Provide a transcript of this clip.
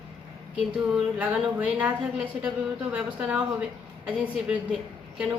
কিন্তু লাগানো হয়ে না থাকলে সেটা বিরুদ্ধে ব্যবস্থা নেওয়া হবে এজেন্সির বিরুদ্ধে। কেন?